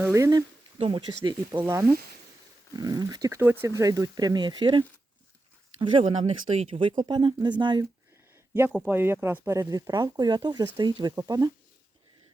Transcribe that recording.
Милини, в тому числі і Полану. В Тіктоці вже йдуть прямі ефіри. Вже вона в них стоїть викопана, не знаю. Я копаю якраз перед відправкою, а то вже стоїть викопана.